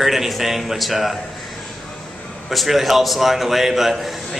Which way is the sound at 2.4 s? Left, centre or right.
Centre.